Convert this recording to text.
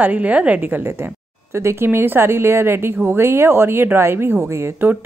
सारी layer ready कर लेते हैं। तो देखिए मेरी सारी लेयर रेडी हो गई है और ये ड्राई भी हो गई है। तो